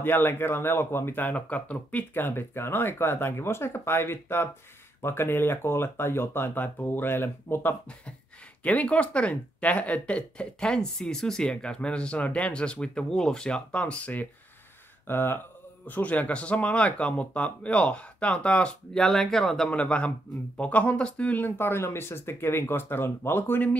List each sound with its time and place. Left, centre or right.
0.0 s speech: left
8.6 s speech: centre
15.0 s speech: left